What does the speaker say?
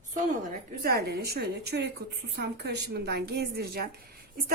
Son olarak üzerlerine şöyle çörek otu susam karışımından gezdireceğim.